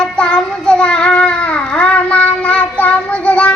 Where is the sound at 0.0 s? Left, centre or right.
Centre.